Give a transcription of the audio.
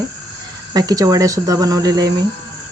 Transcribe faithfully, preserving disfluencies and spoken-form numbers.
बाकीच्या वड्यासुद्धा बनवलेल्या आहे मी.